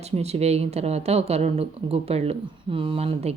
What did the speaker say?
పచ్చిమిర్చి వేగిన తర్వాత ఒక 2 గుప్పెళ్ళు మన దగ్గర.